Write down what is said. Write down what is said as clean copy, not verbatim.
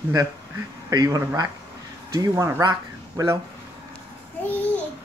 No. Are you want to rock? Do you want to rock, Willow?